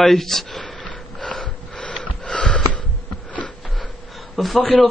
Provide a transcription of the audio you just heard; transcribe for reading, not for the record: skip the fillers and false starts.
Right. I'm fucking.